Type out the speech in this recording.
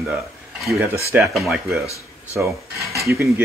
you would have to stack them like this. So you can get